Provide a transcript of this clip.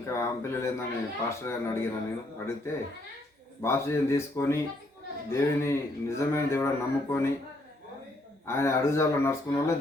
ఇంకా పంపించలేదని పాస్టర్ గారిని అడిగినా నేను. అడిగితే బాప్తిజం తీసుకొని దేవుని నిజమైన దేవుడు నమ్ముకొని ఆయన అడుగుజాల్లో నడుచుకున్న వాళ్ళే.